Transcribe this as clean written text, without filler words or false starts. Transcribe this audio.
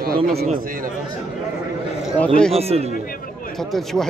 كاملة صغيرة. أعطيهم. الأصلية. تعطي شي واحد.